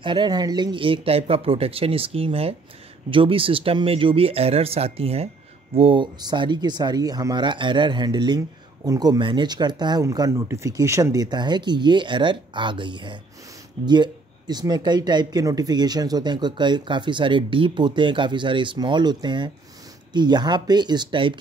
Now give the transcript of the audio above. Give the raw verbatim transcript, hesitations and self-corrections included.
Error handling एक type का protection scheme है। जो भी सिस्टम में जो भी एरर्स आती हैं वो सारी की सारी हमारा एरर हैंडलिंग उनको मैनेज करता है, उनका नोटिफिकेशन देता है कि ये एरर आ गई है। ये इसमें कई टाइप के नोटिफिकेशंस होते हैं, कई काफ़ी सारे डीप होते हैं, काफ़ी सारे स्मॉल होते हैं कि यहाँ पे इस टाइप।